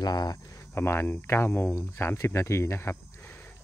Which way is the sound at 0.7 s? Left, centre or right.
Left.